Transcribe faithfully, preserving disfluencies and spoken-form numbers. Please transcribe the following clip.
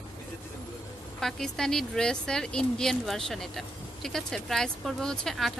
পাকিস্তানি ড্রেসের Indian version এটা, ঠিক আছে? প্রাইস পড়বে হচ্ছে আট।